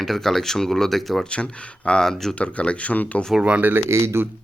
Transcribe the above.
প্যান্টের কালেকশনগুলো দেখতে পাচ্ছেন আর জুতার কালেকশন। তো ফুল বান্ডেলে এই